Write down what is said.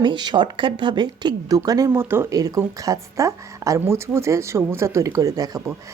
আমি শর্টকাটভাবে ঠিক দোকানের মতো এরকম খাস্তা আর মুচমুচে সমোসা তৈরি করে দেখাবো।